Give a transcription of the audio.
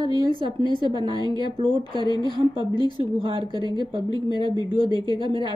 Reels अपने से बनाएंगे, अपलोड करेंगे, हम पब्लिक से गुहार करेंगे, पब्लिक मेरा वीडियो देखेगा, मेरा।